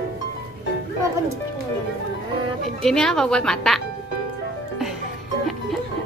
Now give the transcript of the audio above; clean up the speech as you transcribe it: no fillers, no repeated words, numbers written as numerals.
Ini apa buat mata?